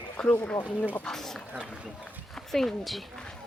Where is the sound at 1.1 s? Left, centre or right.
Centre.